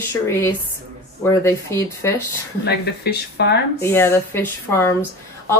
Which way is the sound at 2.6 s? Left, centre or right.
Left.